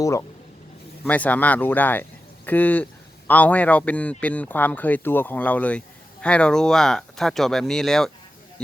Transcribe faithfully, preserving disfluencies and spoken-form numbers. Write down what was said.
หรอก ไม่สามารถรู้ได้ คือเอาให้เราเป็นเป็นความเคยตัวของเราเลย ให้เรารู้ว่าถ้าจอดแบบนี้แล้ว